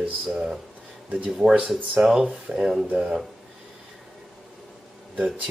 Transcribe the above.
Is the divorce itself and the